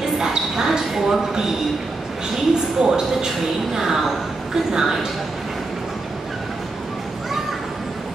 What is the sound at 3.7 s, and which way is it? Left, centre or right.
Speech, centre.